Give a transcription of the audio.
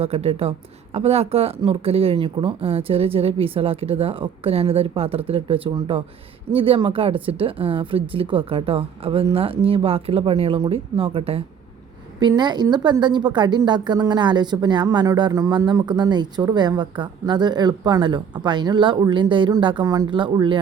വെക്കട്ടെ കേട്ടോ. അപ്പോൾ ഇതൊക്കെ നുറുക്കൽ കഴിഞ്ഞിരിക്കണു. ചെറിയ ചെറിയ പീസുകളാക്കിയിട്ട് ഇതാ ഒക്കെ ഞാനിതൊരു പാത്രത്തിലിട്ട് വെച്ചു കേട്ടോ. ഇനി ഇത് നമുക്ക് അടച്ചിട്ട് ഫ്രിഡ്ജിലേക്ക് വെക്കാം കേട്ടോ. അപ്പോൾ എന്നാൽ ഇനി ബാക്കിയുള്ള പണികളും കൂടി നോക്കട്ടെ. പിന്നെ ഇന്നിപ്പോൾ എന്താ ഇനിയിപ്പോൾ കടി ഉണ്ടാക്കുകയെന്ന് ഇങ്ങനെ ആലോചിച്ചപ്പോൾ ഞാൻ ഉമ്മാനോട് പറഞ്ഞു, ഉമ്മ നമുക്കിന്ന് നെയ്ച്ചോറ് വേഗം വെക്കാം, എന്നാൽ അത് എളുപ്പമാണല്ലോ. അപ്പോൾ അതിനുള്ള ഉള്ളിയും തൈരും ഉണ്ടാക്കാൻ വേണ്ടിയിട്ടുള്ള ഉള്ളിയാണ്.